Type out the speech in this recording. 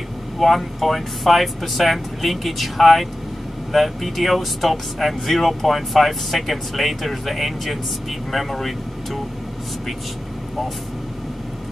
1.5% linkage height, the PTO stops, and 0.5 seconds later the engine speed memory to switch off.